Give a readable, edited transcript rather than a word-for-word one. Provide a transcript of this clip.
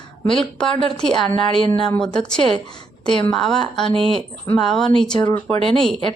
Milk પાવડરથી આ નાળિયેરના મોદક છે તે માવા અને માવાની જરૂર પડે નહીં.